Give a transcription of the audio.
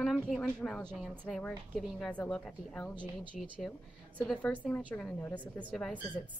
I'm Caitlin from LG, and today we're giving you guys a look at the LG G2. So the first thing that you're going to notice with this device is it's